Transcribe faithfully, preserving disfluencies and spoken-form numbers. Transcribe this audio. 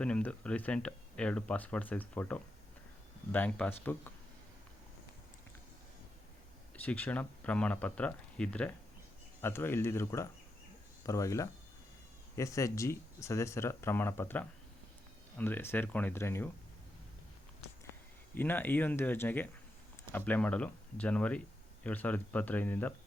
ನಿಮ್ಮದು ರೀಸೆಂಟ್ ಎರಡು passport size photo, bank passbook, ಶಿಕ್ಷಣ ಪ್ರಮಾಣ ಪತ್ರ ಇದ್ದರೆ ಅಥವಾ ಇಲ್ಲದಿದ್ದರೂ ಕೂಡ ಪರವಾಗಿಲ್ಲ, S H G ಸದಸ್ಯರ ಪ್ರಮಾಣ ಪತ್ರ ಅಂದರೆ ಸೇರ್ಕೊಂಡಿದ್ದರೆ ನೀವು. ಇನ್ನು ಈ ಒಂದು ಯೋಜನೆಗೆ ಅಪ್ಲೈ ಮಾಡಲು ಜನವರಿ ಎರಡು ಸಾವಿರದ ಇಪ್ಪತ್ತೈದರಿಂದ.